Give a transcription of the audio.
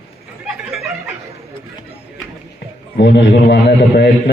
Bonus गुण मारण्याचा प्रयत्न.